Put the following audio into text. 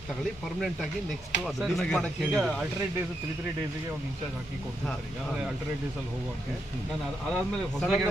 ತಗೊಳ್ಳಿ, ಪರ್ಮನೆಂಟ್ ಆಗಿ ನೆಕ್ಸ್ಟ್ ಅದು ಲಿಸ್ಟ್ ಮಾಡಕ್ಕೆ ಹೇಳಿ. ಈಗ ಅಲ್ಟರ್ನೇಟ್ ಡೇಸ್ 3-3 ಡೇಸಿಗೆ ಒಂದು ಇನ್ಚಾರ್ಜ್ ಹಾಕಿ ಕೊಡ್ತೀನಿ ಸರ್. ಈಗ ಅಂದ್ರೆ ಅಲ್ಟರ್ನೇಟ್ ಡೇಸ್ ಅಲ್ಲಿ ಹೋಗುವಂಗೆ ನಾನು ಅದಾದ್ಮೇಲೆ ಹೊಸದಾಗಿ.